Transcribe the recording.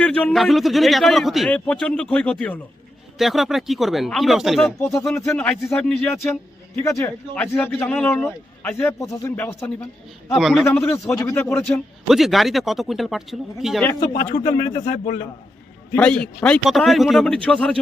জন্য গাফিলতির জন্য কি এত বড় ক্ষতি? প্রচন্ড ক্ষয়ক্ষতি হলো। তো এখন আপনারা কি করবেন, কি আমরা ব্যবস্থা নেবেন? প্রশাসন আছেন, আইসি সাহেব নিজে আছেন, ঠিক আছে, আইসি সাহেবকে জানানো হলো, আইসি সাহেব প্রশাসনিক ব্যবস্থা নেবেন। পুলিশ তোমার নাম? আমাদেরকে সহযোগিতা করেছেন। বলছি গাড়িতে কত কুইন্টাল পাট ছিল কি জানা? 105 কুইন্টাল মেরেছে সাহেব বললেন, ঠিক আছে? প্রায় কত ক্ষয়ক্ষতি হবে? প্রায় মোটামুটি 6-6.5।